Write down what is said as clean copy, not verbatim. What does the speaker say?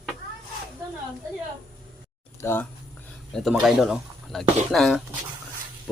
Ito, ganito mga kaidol, oh. Lagkit na.